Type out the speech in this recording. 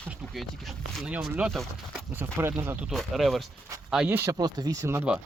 Штука, я тільки що на ньому льотав, це вперед-назад, тут реверс. А є ще просто 8 на 2.